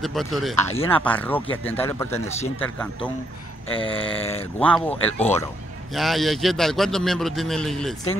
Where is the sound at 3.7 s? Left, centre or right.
Centre.